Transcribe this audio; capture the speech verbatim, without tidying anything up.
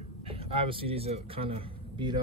Obviously, these are kind of beat up.